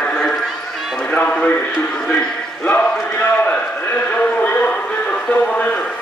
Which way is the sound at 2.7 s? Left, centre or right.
Left.